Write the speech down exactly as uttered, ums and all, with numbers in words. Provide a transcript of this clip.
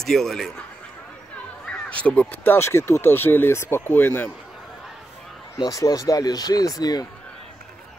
Сделали, чтобы пташки тут жили спокойно, наслаждались жизнью.